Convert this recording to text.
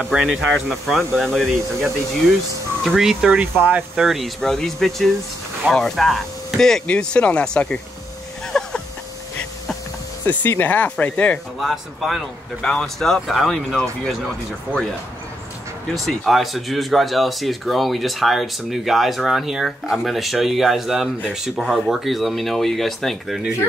Brand new tires on the front, but then look at these. We got these used 335 30s, bro. These bitches are fat. Thick, dude. Sit on that sucker. It's a seat and a half right there. The last and final. They're balanced up. I don't even know if you guys know what these are for yet. You'll see. All right, so Judah's Garage LLC is growing. We just hired some new guys around here. I'm gonna show you guys them. They're super hard workers. Let me know what you guys think. They're new here.